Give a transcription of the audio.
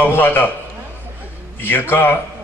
Влада, яка